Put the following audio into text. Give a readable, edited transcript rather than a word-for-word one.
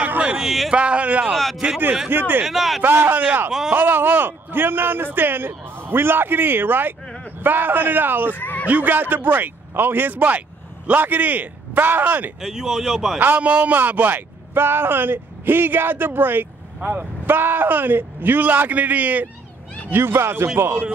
$500. Get this, get this. $500. Hold on, hold on. Give him the understanding. We lock it in, right? $500. You got the brake on his bike. Lock it in. 500. And you on your bike. I'm on my bike. 500. He got the brake. 500. You locking it in. You vouching for him.